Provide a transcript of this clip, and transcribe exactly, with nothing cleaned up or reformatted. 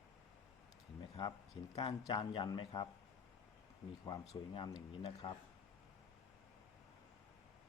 เห็นไหมครับ เห็นก้านจานยันไหมครับ มีความสวยงามอย่างนี้นะครับ